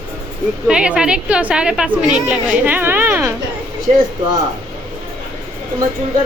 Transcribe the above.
হয়ে গেছে, আর একটু আছে, আরে 5 মিনিট লাগবে। হ্যাঁ হ্যাঁ। শেষ তো। তোমার চুল।